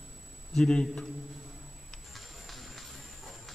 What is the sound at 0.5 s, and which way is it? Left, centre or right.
Speech, centre.